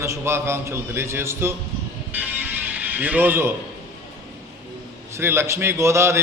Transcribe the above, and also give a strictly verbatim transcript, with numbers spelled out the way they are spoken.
శుభాకాంక్షలు తెలియజేస్తూ, ఈరోజు శ్రీ లక్ష్మీ గోదాదేవి.